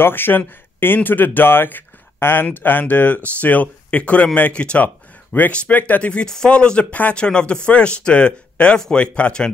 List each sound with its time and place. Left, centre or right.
0.0 s speech: left
4.8 s a sound: left
5.5 s speech: left
6.2 s speech: centre